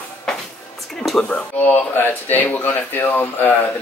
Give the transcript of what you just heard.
Let's get into it, bro. Well, today we're gonna film the